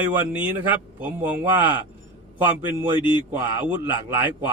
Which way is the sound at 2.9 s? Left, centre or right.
Centre.